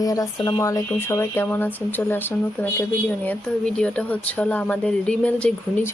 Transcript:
আসসালামু আলাইকুম, সবাই কেমন আছেন? চলে আসলাম নতুন একটা ভিডিও নিয়ে। তো ভিডিওটা হচ্ছে হলো আমাদের রিমেল যে ঘূর্ণিঝড়।